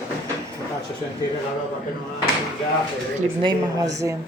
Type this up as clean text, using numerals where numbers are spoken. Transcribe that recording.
Ti faccio sentire la roba che non ho mangiato. Хлібний магазин.